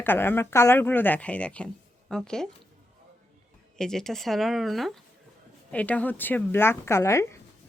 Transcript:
Colour, আমরা কালারগুলো দেখাই, দেখেন। ওকে, এই যেটা সালোয়ার ওড়না, এটা হচ্ছে ব্ল্যাক কালার।